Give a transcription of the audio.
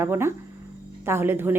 না, তাহলে ধনে।